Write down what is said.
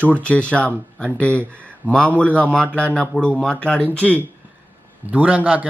Shoot చేశాం. అంటే మామూలుగా మాట్లాడినప్పుడు మాట్లాడించి దూరంగా.